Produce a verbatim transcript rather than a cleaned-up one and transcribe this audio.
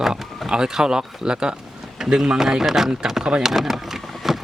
ก็เอาให้เข้าล็อกแล้วก็ ดึงมาไงก็ดันกลับเข้าไปอย่างนั้นนะ